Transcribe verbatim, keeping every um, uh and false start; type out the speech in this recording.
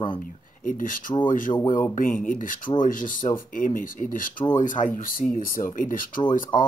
From you. It destroys your well-being. It destroys your self-image. It destroys how you see yourself. It destroys all.